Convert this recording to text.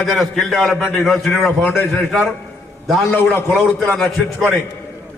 Skill development university కూడా foundation ఇచ్చినారు. దానిలో కూడా కుల వృత్తులను రక్షించుకొని.